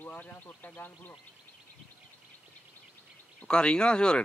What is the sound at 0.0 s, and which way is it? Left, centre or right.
Speech, left.